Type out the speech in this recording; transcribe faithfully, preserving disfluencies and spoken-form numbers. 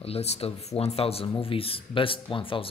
A list of one thousand movies, best one thousand.